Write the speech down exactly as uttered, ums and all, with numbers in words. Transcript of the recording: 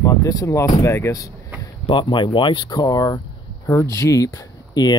Bought this in Las Vegas. Bought my wife's car, her Jeep, in.